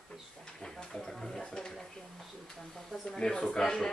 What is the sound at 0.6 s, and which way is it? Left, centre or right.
Speech, centre.